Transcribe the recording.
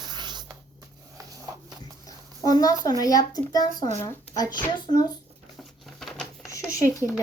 Ondan sonra yaptıktan sonra açıyorsunuz. Şu şekilde.